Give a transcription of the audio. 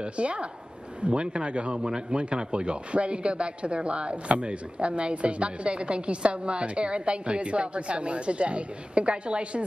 Yeah. When can I go home? When can I play golf? Ready to go back to their lives. Amazing. Amazing. Dr. David, thank you so much. Erin, thank you as well for coming today. Congratulations.